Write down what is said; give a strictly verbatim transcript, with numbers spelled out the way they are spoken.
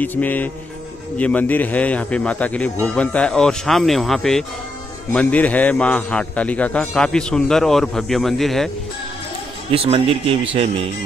बीच में ये मंदिर है, यहाँ पे माता के लिए भोग बनता है और सामने वहाँ पे मंदिर है माँ हाटकालिका का। काफ़ी सुंदर और भव्य मंदिर है। इस मंदिर के विषय में।